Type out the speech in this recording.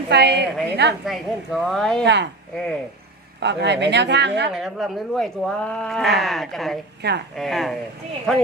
ไป ให้ นี่เนาะ เงินใส่เงินสอย ค่ะ เออ ฝากให้เป็นแนวทางเนาะ ให้ร่ำๆรวยๆตัว ค่ะ จังได ค่ะ เออเท่านี้